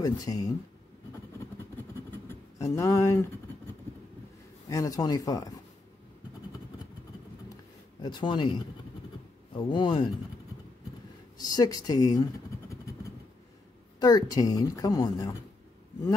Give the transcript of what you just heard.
17, a 9, and a 25. A 20, a 1, 16, 13, come on now,